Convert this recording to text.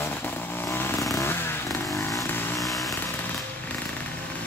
(no speech)